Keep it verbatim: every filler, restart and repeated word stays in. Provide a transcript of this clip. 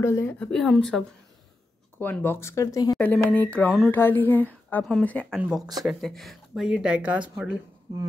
Model है। अभी हम सब को अनबॉक्स करते हैं। पहले मैंने एक क्राउन उठा ली है, अब हम इसे अनबॉक्स करते हैं। भाई ये डाइकास्ट मॉडल।